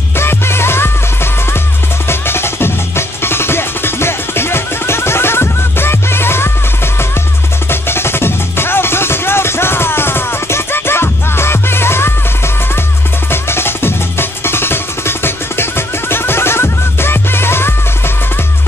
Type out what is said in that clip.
Yeah, yeah, yeah. Helter Skelter! Ha ha!